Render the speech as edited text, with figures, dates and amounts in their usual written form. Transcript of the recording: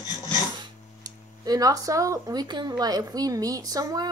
And also, we can, like, if we meet somewhere,